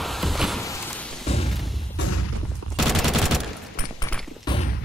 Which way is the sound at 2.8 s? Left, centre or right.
Centre.